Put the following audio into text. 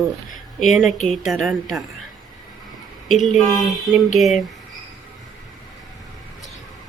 ಏನಕ್ಕೆ ಈ ಥರ ಅಂತ. ಇಲ್ಲಿ ನಿಮಗೆ.